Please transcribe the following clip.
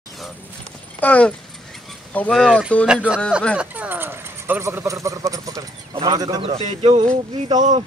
अबे तो नहीं डरे। पकड़ पकड़ पकड़ पकड़ पकड़ पकड़। ते जोगी दा।